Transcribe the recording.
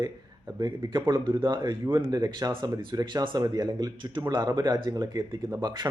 മിക്കപ്പോഴും UN രക്ഷാസമിതി, സുരക്ഷാ സമിതി അല്ലെങ്കിൽ ചുറ്റുമുള്ള അറബ് രാജ്യങ്ങളൊക്കെ എത്തിക്കുന്ന ഭക്ഷണം.